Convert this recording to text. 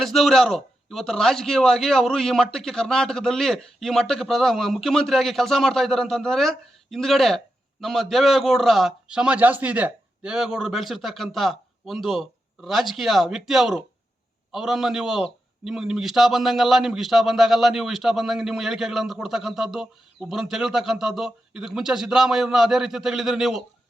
ಬೆಳೆಸಿದವ್ರು ಯಾರು? ಇವತ್ತು ರಾಜಕೀಯವಾಗಿ ಅವರು ಈ ಮಟ್ಟಕ್ಕೆ, ಕರ್ನಾಟಕದಲ್ಲಿ ಈ ಮಟ್ಟಕ್ಕೆ ಮುಖ್ಯಮಂತ್ರಿಯಾಗಿ ಕೆಲಸ ಮಾಡ್ತಾ ಇದ್ದಾರೆ ಅಂತಂದರೆ ಹಿಂದ್ಗಡೆ ನಮ್ಮ ದೇವೇಗೌಡರ ಶ್ರಮ ಜಾಸ್ತಿ ಇದೆ. ದೇವೇಗೌಡರು ಬೆಳೆಸಿರ್ತಕ್ಕಂಥ ಒಂದು ರಾಜಕೀಯ ವ್ಯಕ್ತಿ ಅವರು. ಅವರನ್ನು ನೀವು ನಿಮ್ಗೆ ಇಷ್ಟ ಬಂದಂಗೆಲ್ಲ, ನಿಮ್ಗೆ ಇಷ್ಟ ಬಂದಾಗೆಲ್ಲ, ನೀವು ಇಷ್ಟ ಬಂದಂಗೆ ನಿಮ್ಮ ಹೇಳಿಕೆಗಳನ್ನು ಕೊಡ್ತಕ್ಕಂಥದ್ದು, ಒಬ್ಬರನ್ನು ತೆಗಳ್ತಕ್ಕಂಥದ್ದು. ಇದಕ್ಕೆ ಮುಂಚೆ ಸಿದ್ದರಾಮಯ್ಯವ್ರನ್ನ ಅದೇ ರೀತಿ ತೆಗಳಿದ್ರಿ ನೀವು.